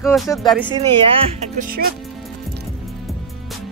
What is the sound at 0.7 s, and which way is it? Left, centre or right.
Speech, centre.